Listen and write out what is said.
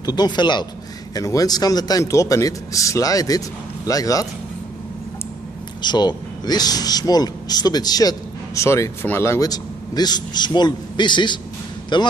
To don't fall out. And when it's come the time to open it, slide it like that. So this small stupid shit, sorry for my language, these small pieces, they're not.